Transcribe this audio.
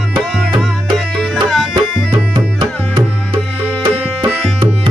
ઘોડાને લીલા.